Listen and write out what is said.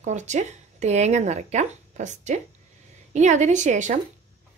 കുറച്ച് തേങ്ങ നിറയ്ക്കാം ഫസ്റ്റ്. ഇനി അതിന് ശേഷം